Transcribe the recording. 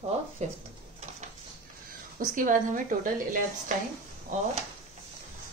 और फिफ्थ। उसके बाद हमें total elapse time और।